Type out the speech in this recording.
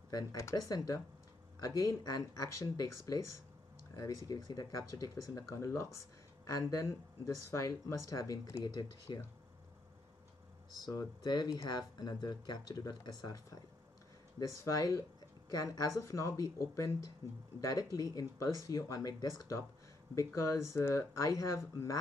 When I press enter, again an action takes place. Basically, we see the capture takes place in the kernel logs, and then this file must have been created here. So there we have another capture2.sr file. This file can as of now be opened directly in PulseView on my desktop because I have